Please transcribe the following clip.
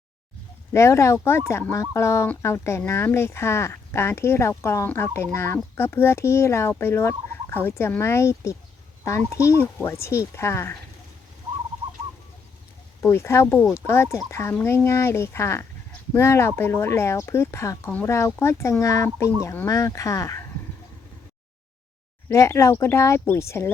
แล้วเราก็จะมากรองเอาแต่น้ำเลยค่ะ การที่เรากรองเอาแต่น้ำก็เพื่อที่เราไปลดเขาจะไม่ติดตันที่หัวฉีดค่ะ ปุ๋ยข้าวบูดก็จะทำง่ายๆเลยค่ะ เมื่อเราไปลดแล้วพืชผักของเราก็จะงามเป็นอย่างมากค่ะ และเราก็ได้ปุ๋ยชั้น